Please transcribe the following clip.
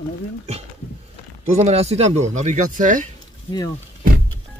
Nevím. To znamená, si tam do navigace. Jo.